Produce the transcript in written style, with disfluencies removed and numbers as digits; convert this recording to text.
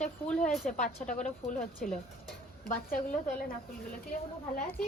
ফুল হয়েছে, 5-6টা করে ফুল হচ্ছিল, বাচ্চাগুলো তোলে না ফুলগুলো। কি রে ভালো আছিস?